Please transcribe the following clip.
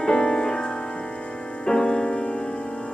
(no speech)